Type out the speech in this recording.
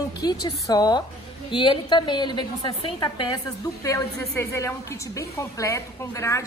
Um kit só. E ele também, ele vem com 60 peças do P ao 16, ele é um kit bem completo, com grade.